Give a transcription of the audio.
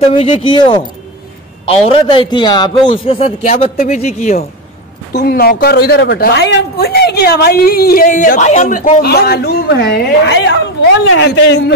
बदतमीजी किए हो, औरत आई थी यहाँ पे, उसके साथ क्या बदतमीजी की हो? तुम नौकर हो इधर बेटा। भाई हम कुछ नहीं किया भाई, ये जब भाई तुमको मालूम है भाई, हम बोल रहे थे। तुम।